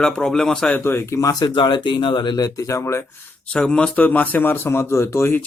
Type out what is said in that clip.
Problem असा येतोय की मासे जाळ्यात येईना झालेले आहेत. त्याच्यामुळे समस्त मासेमार समाज जो आहे तोही.